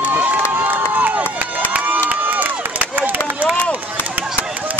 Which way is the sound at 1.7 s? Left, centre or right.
Right.